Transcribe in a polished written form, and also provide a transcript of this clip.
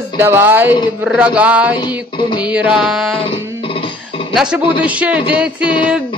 Давай врага и кумира. Наши будущие дети.